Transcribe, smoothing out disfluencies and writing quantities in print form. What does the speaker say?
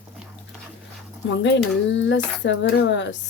வெங்காயம் நல்லா செவர.